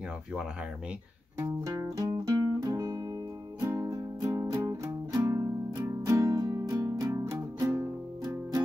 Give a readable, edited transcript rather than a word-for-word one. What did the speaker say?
You know, if you want to hire me.